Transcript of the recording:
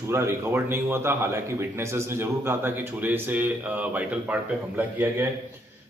छुरा रिकवर्ड नहीं हुआ था। हालांकि विटनेसेस ने जरूर कहा था कि छुरे से वाइटल पार्ट पे हमला किया गया है।